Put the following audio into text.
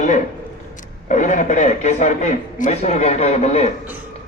5ನೇ ಪಡೆ ಕೆಎಸ್ಆರ್ಪಿ ಮೈಸೂರು ಘಟಕದಲ್ಲಿ.